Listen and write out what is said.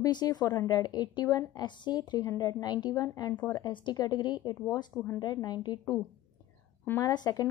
OBC 481, SC 391 and for ST category it was 292। हमारा second.